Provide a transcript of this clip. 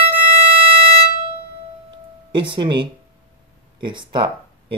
Ese mi está